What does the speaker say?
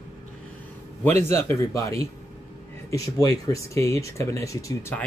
What is up, everybody? It's your boy Chris Cage coming at you two